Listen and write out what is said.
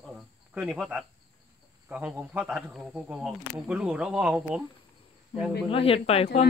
เออ เครื่องนี้พอตัด ก็ของผมพอตัด ผมก็บอก ผมก็รู้เนาะว่าของผม ย่างไปเบิ่ง เราเฮ็ดไปความ